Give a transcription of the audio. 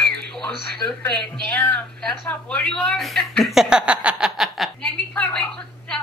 You stupid. Damn. That's how bored you are? Let me call Rachel to tell.